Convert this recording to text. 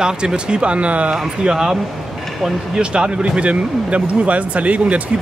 Nach dem Betrieb am Flieger haben. Und hier starten wir wirklich mit der modulweisen Zerlegung der